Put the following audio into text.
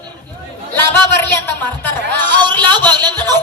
ಲಾಭ ಬರ್ಲಿ ಅಂತ ಮಾರ್ತಾರ. ಅವ್ರ ಲಾಭ ಆಗ್ಲಿ ಅಂತ ನಾವು.